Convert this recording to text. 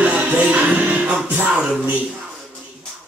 Baby, I'm proud of me.